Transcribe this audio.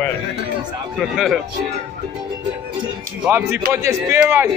Chlapci, poďte spievať!